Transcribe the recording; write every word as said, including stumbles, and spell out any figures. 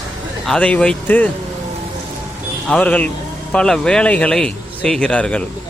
அதை வைத்து அவர்கள் பல வேலைகளை செய்கிறார்கள்.